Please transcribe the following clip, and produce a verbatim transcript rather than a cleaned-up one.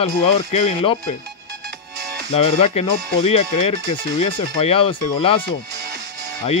Al jugador Kevin López. La verdad que no podía creer que se hubiese fallado este golazo. Ahí.